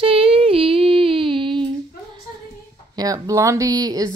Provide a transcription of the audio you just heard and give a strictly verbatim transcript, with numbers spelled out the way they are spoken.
Yeah, Blondie is.